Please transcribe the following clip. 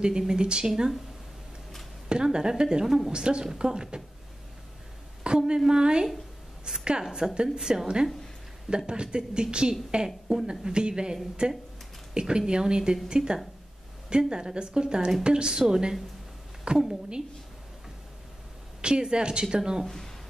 Di medicina per andare a vedere una mostra sul corpo. Come mai scarsa attenzione da parte di chi è un vivente e quindi ha un'identità di andare ad ascoltare persone comuni che esercitano